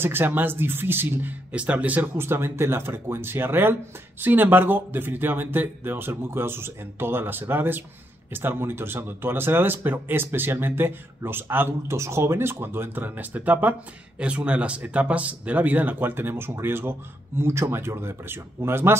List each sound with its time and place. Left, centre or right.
0.0 s speech: right
1.5 s speech: centre
2.1 s speech: right